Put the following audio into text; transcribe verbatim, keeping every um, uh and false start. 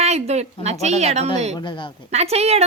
ఇద్దో నా చెయ్యి ఎడుంది. గుడ్డలు తాగుతాయి. నా చెయ్యి.